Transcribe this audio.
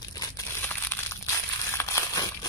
(no speech)